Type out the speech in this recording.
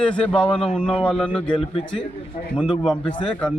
చేసే భావన ఉన్న వాళ్ళను గెలిపించి ముందుకు పంపిస్తే.